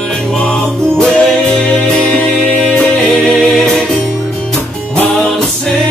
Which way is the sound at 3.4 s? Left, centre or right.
Centre.